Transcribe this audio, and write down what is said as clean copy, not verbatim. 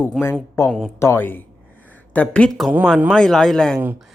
กแมงป่องต่อย แต่พิษของมันไม่ร้ายแรง